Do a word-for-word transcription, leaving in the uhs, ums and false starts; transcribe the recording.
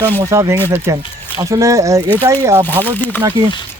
মোচা ভেঙে ফেলছেন। আসলে আহ, এটাই আহ, ভালো দিক নাকি?